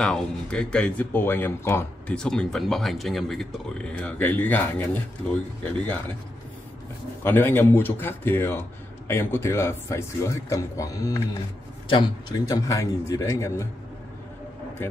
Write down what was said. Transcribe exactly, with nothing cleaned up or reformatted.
Nào cái cây Zippo anh em còn thì shop mình vẫn bảo hành cho anh em về cái tội gãy lưỡi gà anh em nhé, lối gãy lưỡi gà đấy. Còn nếu anh em mua chỗ khác thì anh em có thể là phải sửa hết tầm khoảng trăm cho đến trăm hai nghìn gì đấy anh em nhé. Cái